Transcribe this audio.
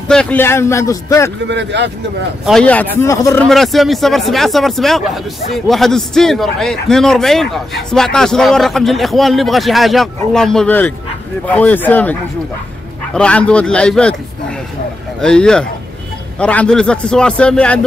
الضيق اللي ما عندوش الضيق. النمرة دي كنا معاه. ايا تسنى ناخذ النمرة سامي 07 07 61 61 42 42 17. هذا هو الرقم ديال الاخوان اللي بغى شي حاجة اللهم بارك. خويا سامي موجودة. راه عنده هاد اللعيبات. اييه راه عنده les accessoires سامي عنده.